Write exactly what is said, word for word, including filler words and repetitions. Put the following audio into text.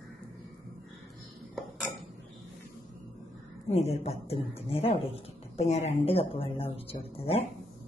ഇനി ഇതൊരു പത്ത് മിനിറ്റ് നേരം അവിടെ ഇരിക്കട്ടെ. ഇപ്പം ഞാൻ രണ്ട് കപ്പ് വെള്ളം ഒഴിച്ചു കൊടുത്തത്.